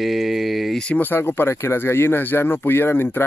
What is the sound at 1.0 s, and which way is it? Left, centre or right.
Speech, left.